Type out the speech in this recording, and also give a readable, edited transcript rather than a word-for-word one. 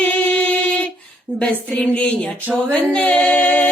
Без стрімління човен.